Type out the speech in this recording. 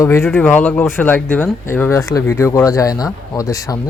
তো ভিডিওটি ভালো লাগলে অবশ্যই লাইক দিবেন। এইভাবে আসলে ভিডিও করা যায় না ওদের সামনে।